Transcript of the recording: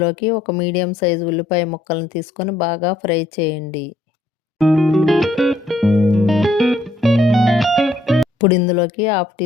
ఒక medium size ఉల్లిపాయ ముక్కలను తీసుకొని బాగా ఫ్రై చేయండి. ఇప్పుడు ఇందులోకి హాఫ్ టీ